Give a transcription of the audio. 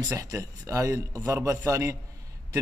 مسحته. هاي الضربة الثانية.